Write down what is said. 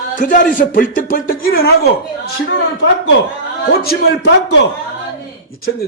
그 자리에서 벌떡벌떡 일어나고 치료를 받고 고침을 받고 2000년.